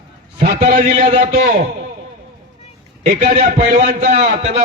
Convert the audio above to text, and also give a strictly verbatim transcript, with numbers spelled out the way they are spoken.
सातारा जिल्ह्यात जातो, एखाद्या पैलवानचा त्यांना.